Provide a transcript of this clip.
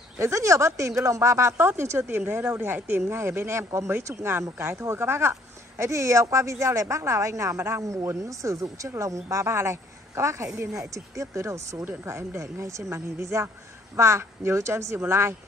Đấy, rất nhiều bác tìm cái lồng 33 tốt nhưng chưa tìm thấy đâu thì hãy tìm ngay ở bên em, có mấy chục ngàn một cái thôi các bác ạ. Thế thì qua video này bác nào anh nào mà đang muốn sử dụng chiếc lồng 33 này, các bác hãy liên hệ trực tiếp tới đầu số điện thoại em để ngay trên màn hình video. Và nhớ cho em xin một like.